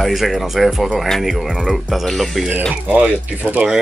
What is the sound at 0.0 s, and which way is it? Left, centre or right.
Speech, centre.